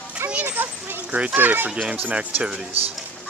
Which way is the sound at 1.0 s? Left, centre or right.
Right.